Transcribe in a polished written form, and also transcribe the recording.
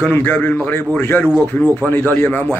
كانوا مقابلين المغرب ورجال وواقفين وقفه نضالية مع.